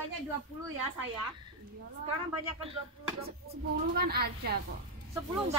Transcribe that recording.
Hanya 20 ya saya. Sekarang banyak kan 20, 20. 10 kan ada kok. 10 enggak.